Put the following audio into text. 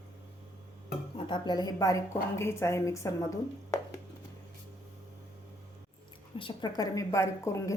आता आपल्याला हे बारीक करून घ्यायचं आहे मिक्सरमधून. अशा प्रकारे मी बारीक करून घेतलं.